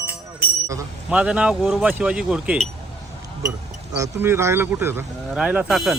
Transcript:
माझं नाव गोरोबा शिवाजी घोडके. बरं, तुम्ही राहायला कुठे आता? राहायला चाकण.